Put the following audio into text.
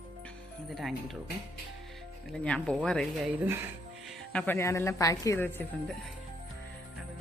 ഇത് ഡൈനിങ് റൂമേ. ഇതിൽ ഞാൻ പോവാൻ റെഡിയായിരുന്നു. അപ്പം ഞാനെല്ലാം പാക്ക് ചെയ്ത് വെച്ചിട്ടുണ്ട്.